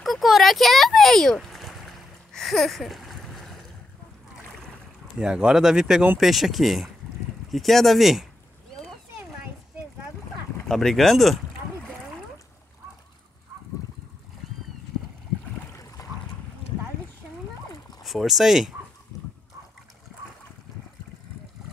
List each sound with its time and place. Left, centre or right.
0.0 s a sound: centre
5.2 s speech: centre
10.7 s speech: centre
15.7 s boat: left
18.0 s speech: centre